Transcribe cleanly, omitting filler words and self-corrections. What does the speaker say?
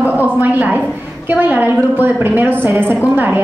Of My Life, que bailará el grupo de primero C de secundaria.